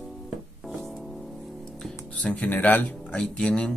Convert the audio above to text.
Entonces, en general, ahí tienen.